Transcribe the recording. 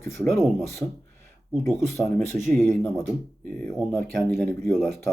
Küfürler olmasın. Bu 9 tane mesajı yayınlamadım. Onlar kendilerini biliyorlar.